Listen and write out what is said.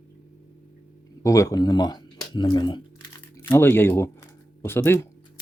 Поверхонь нема на ньому. Але я його посадив.